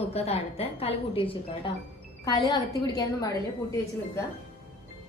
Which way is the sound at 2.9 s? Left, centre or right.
Centre.